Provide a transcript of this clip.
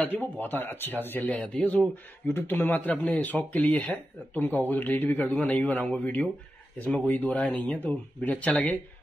जाती है, वो बहुत अच्छी खासी सैलरी आ जाती है। सो यूट्यूब तो मैं मात्र अपने शौक के लिए है, तुम कहोगे तो डिलीट भी कर दूंगा, नहीं भी बनाऊंगा वीडियो, इसमें कोई दो राय नहीं है। तो वीडियो अच्छा लगे।